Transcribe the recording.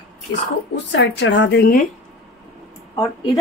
इसको उस साइड चढ़ा देंगे और इधर।